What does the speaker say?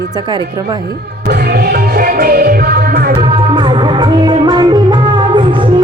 कार्यक्रम आहे. माझा खेळ मांडिला.